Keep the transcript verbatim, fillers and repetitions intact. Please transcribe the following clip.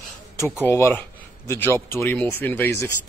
took over the job to remove invasive species.